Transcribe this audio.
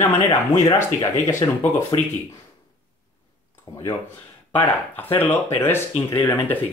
Una manera muy drástica, que hay que ser un poco friki, como yo, para hacerlo, pero es increíblemente eficaz.